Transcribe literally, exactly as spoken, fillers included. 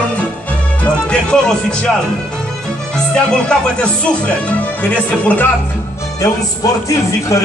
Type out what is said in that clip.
Un decor oficial. Steagul capătă suflet când este purtat de un sportiv victorios.